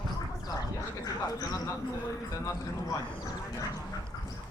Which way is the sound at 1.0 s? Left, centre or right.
Left.